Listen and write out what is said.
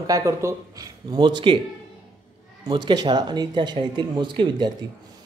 काय करतो, मोजक्या शाळा आणि त्या शाळेतील मोजके विद्यार्थी.